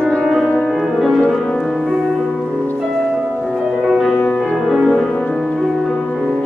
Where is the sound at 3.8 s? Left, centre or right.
Centre.